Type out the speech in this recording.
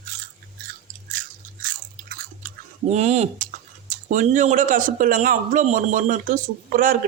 கொஞ்சம் கூட கசப்பு இல்லைங்க, அவ்வளோ மொறு மொறுன்னு இருக்குது, சூப்பராக இருக்குது.